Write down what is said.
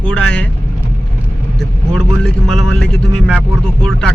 Code आहे. ते code बोलले की मला म्हणले की तुम्ही मॅपवर तो कोड.